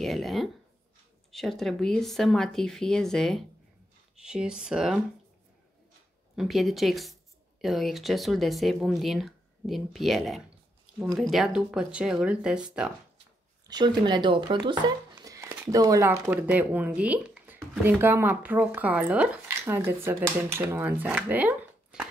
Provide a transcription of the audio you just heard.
Piele și ar trebui să matifieze și să împiedice excesul de sebum din piele. Vom vedea după ce îl testăm. Și ultimele două produse, două lacuri de unghii din gama Pro Color. Haideți să vedem ce nuanțe avem.